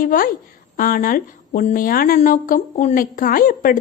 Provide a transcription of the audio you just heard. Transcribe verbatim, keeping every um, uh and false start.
ஆனால் உண்மையான நோக்கம் உன்னை காயப்படுத்த.